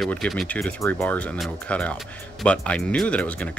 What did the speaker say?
It would give me 2 to 3 bars and then it would cut out. But I knew that it was going to